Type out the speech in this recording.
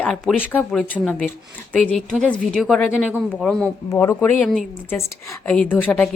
আর পরিষ্কার পরিচ্ছন্ন বেশ। তো এই যে একটু জাস্ট ভিডিও করার জন্য এরকম বড় বড় করেই আমি জাস্ট এই ধোসাটাকে।